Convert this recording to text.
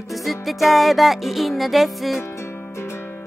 つ捨てちゃえばいいのです。